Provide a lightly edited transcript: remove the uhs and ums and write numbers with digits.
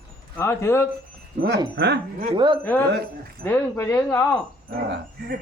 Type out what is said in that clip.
เอาถึก ฮะ ถึก ถึกดึงไปดึงเอา อ่า